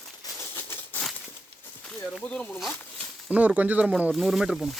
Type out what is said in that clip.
ரொம்ப தூரம் போகணுமா? இன்னும் ஒரு கொஞ்சம் தூரம் போகணும், ஒரு 100 மீட்டர் போகணும்.